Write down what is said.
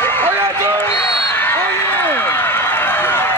Oh yeah, dude! Oh yeah!